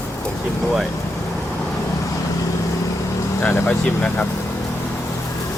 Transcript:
ผมชิมด้วย เดี๋ยวค่อยชิมนะครับ